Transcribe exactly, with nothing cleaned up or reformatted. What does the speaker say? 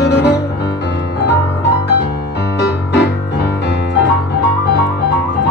(no speech)